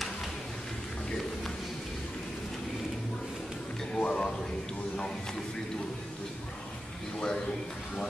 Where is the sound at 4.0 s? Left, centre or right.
Centre.